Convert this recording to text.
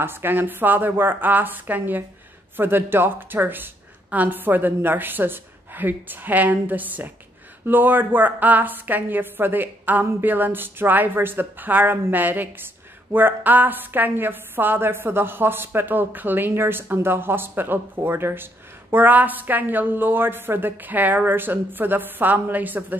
Asking. And Father, we're asking you for the doctors and for the nurses who tend the sick. Lord, we're asking you for the ambulance drivers, the paramedics. We're asking you, Father, for the hospital cleaners and the hospital porters. We're asking you, Lord, for the carers and for the families of the